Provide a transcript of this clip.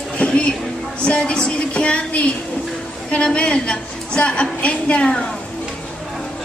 Here. So this is candy, caramel. So up and down.